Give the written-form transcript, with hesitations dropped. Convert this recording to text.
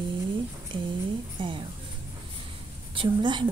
E, F. Jumlah.